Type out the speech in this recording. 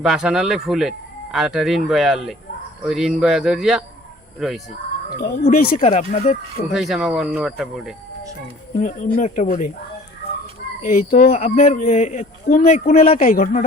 বাসা নালে ফুলের আর একটা ঋণ বয়া আনলে, ওই ঋণ বয়া দরিয়া রয়েছি। তো উড়াইছে কারা আপনাদের? উঠাইছে আমার অন্য একটা বোর্ডে। অন্য একটা বোর্ডে। এই তো আপনার কোন কোন এলাকায় ঘটনাটা?